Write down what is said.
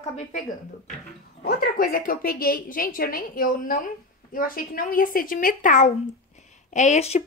Acabei pegando. Outra coisa que eu peguei, gente, eu achei que não ia ser de metal. É este